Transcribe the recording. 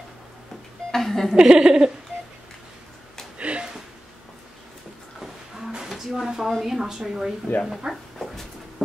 Do you want to follow me and I'll show you where you can park?